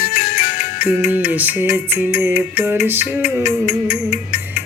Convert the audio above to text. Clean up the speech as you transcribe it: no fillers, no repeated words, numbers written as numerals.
তুমি এসেছিলে পরশু।